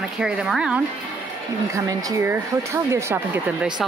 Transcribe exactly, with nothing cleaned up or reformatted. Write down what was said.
To carry them around, you can come into your hotel gift shop and get them. They sell